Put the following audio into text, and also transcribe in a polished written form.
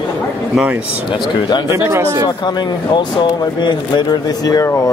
Nice. That's good. And the next ones are coming also maybe later this year or.